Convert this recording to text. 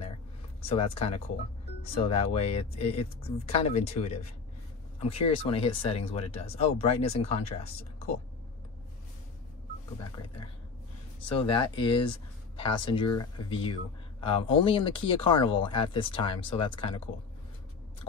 There. So that's kind of cool. So that way it's kind of intuitive. I'm curious when I hit settings what it does. Oh, brightness and contrast. Cool. Go back right there. So that is passenger view. Only in the Kia Carnival at this time. So that's kind of cool.